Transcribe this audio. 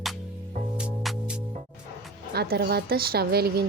ఆ తర్వాత స్టవ్ వెలిగించి.